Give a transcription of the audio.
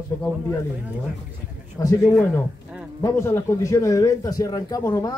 Tocado un día lindo, ¿eh? Así que bueno, vamos a las condiciones de venta, si arrancamos nomás.